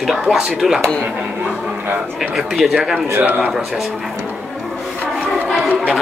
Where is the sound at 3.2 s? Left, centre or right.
Right.